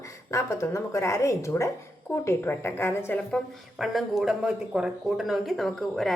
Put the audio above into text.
41. നമുക്കൊരു അര ഇഞ്ച് കൂടെ കൂട്ടിയിട്ട് വെട്ടാം. കാരണം ചിലപ്പം വണ്ണം കൂടുമ്പോൾ ഇത് കൂട്ടണമെങ്കിൽ നമുക്ക് ഒരു